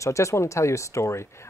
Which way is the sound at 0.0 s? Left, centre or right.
Left.